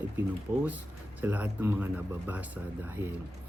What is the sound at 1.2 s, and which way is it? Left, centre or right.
Speech, centre.